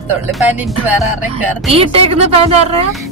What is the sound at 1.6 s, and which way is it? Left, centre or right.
Speech, centre.